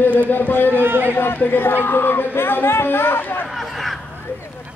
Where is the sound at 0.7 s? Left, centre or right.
Right.